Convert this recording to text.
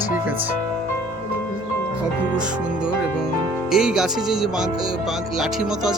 ঠিক আছে, অপূর্ব সুন্দর। এবং এই গাছে যে যে লাঠির মতো আছে।